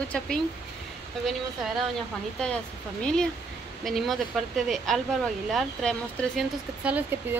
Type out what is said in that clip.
Chapín. Hoy venimos a ver a doña Juanita y a su familia. Venimos de parte de Álvaro Aguilar. Traemos 300 quetzales que pidió.